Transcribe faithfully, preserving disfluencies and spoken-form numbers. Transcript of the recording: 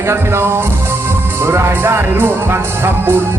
ครับพี่น้อง รายได้ร่วมกันทำบุญ